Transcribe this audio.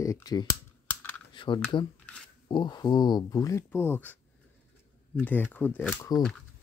একটি শটগান। ওহো, bullet box, দেখো দেখো।